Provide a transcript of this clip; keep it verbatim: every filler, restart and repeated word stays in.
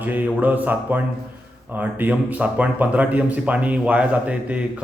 जे एवढं सात point T M सात पॉईंट पंधरा T M C पाणी वाया जाते ते.